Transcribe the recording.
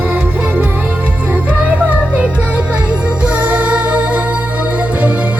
แค่ไหนจะได้ความในใจไปสักวัน